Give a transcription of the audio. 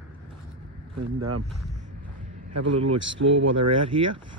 And have a little explore while they're out here.